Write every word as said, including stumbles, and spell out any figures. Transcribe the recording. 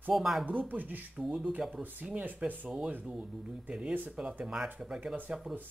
Formar grupos de estudo que aproximem as pessoas do, do, do interesse pela temática, para que elas se aproximem.